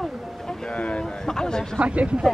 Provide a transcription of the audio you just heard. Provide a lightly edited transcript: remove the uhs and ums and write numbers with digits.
Nee. Maar alles.